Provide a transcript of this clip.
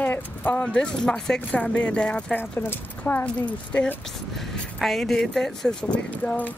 This is my second time being downtown. Finna climb these steps. I ain't did that since a week ago.